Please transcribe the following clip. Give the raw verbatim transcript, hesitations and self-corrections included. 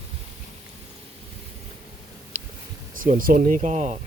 ส่วนโซนนี้ก็